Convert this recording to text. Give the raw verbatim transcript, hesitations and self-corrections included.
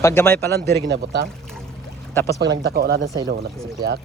Pag gamay pa lang, diri ginabutang. Tapos pag nagdako natin sa ilong natin sa piyak.